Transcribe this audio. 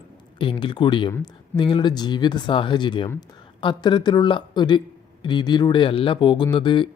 എങ്കിൽ കൂടിയും നിങ്ങളുടെ ജീവിത സാഹചര്യം അത്തരത്തിലുള്ള ഒരു രീതിയിലൂടെയല്ല പോകുന്നത്.